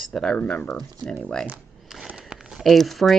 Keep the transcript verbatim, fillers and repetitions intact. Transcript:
That I remember anyway. A frame.